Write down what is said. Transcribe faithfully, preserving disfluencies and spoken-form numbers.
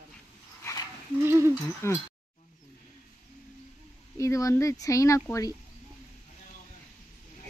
இது வந்து சைனா கோழி.